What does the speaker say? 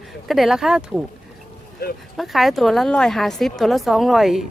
ก็ได้ราคาถูก มาขายตัวละ150ตัวละ200